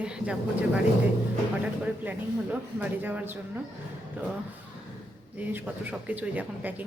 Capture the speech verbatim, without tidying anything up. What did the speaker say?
যাবো হচ্ছে বাড়িতে। হঠাৎ করে প্ল্যানিং হলো বাড়ি যাওয়ার জন্য, তো জিনিসপত্র সব কিছু ওই যে এখন প্যাকিং।